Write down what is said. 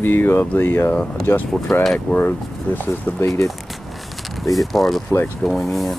View of the adjustable track where this is the beaded part of the flex going in.